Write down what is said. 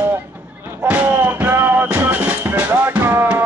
On vient te niquer la gueule.